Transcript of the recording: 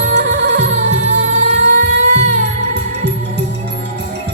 (no speech)